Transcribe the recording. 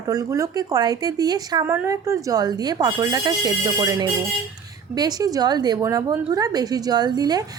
পটলগুলোকে কড়াইতে দিয়ে সামান্য একটু জল দিয়ে পটলটাকে সেদ্ধ করে নেব। বেশি জল দেবো না বন্ধুরা, বেশি জল দিলে